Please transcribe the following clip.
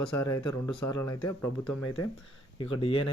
ఒకసారి అయితే రెండు సార్లు అయితే ప్రభుత్వం అయితే ఇక డిఏ.